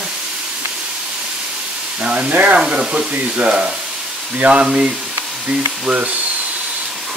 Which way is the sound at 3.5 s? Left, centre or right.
Centre.